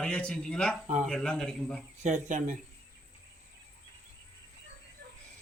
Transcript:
நிறைய செஞ்சீங்களா எல்லாம் கிடைக்கும்பா. சரி சாமி.